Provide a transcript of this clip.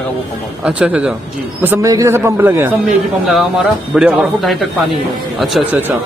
वो पंप। अच्छा अच्छा अच्छा जी, मतलब सब में एक ही जैसा पंप लगे हैं? सब में एक ही पंप लगा हमारा। बढ़िया। 4 फुट 2.5 तक पानी है उसके। अच्छा अच्छा अच्छा।